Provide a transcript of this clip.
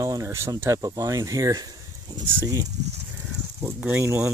Or some type of vine here. You can see what green one.